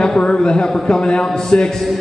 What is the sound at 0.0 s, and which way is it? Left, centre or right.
A man's voice, centre.